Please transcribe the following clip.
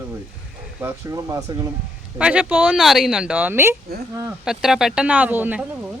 പോയി വർഷങ്ങളും മാസങ്ങളും. പക്ഷെ പോകുന്ന അറിയുന്നുണ്ടോ അമ്മി? എത്ര പെട്ടെന്നാ പോകുന്നേ?